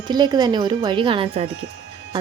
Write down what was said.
ലേക്ക് തന്നെ ഒരു വഴി കാണാൻ സാധിക്കും.